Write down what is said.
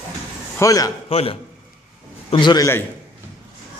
هنا هنا، انظر إلي.